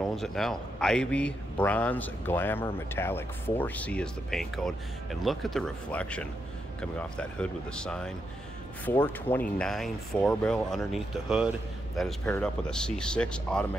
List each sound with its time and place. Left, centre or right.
0.0 s a man's voice: centre